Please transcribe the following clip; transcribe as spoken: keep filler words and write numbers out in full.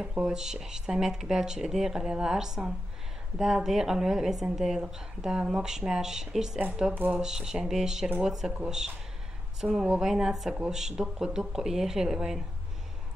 Коч штамет белчер дей арсон. Дал дей алөл везен дейлق дал мокшмярш ирс әхто болш шен бешер воцагуш цун война цагуш дукку дукку ехил вайн.